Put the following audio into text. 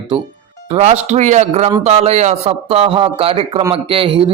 ರಾಷ್ಟ್ರೀಯ ಗ್ರಂಥಾಲಯ ಸಪ್ತಾಹ ಕಾರ್ಯಕ್ರಮಕ್ಕೆ.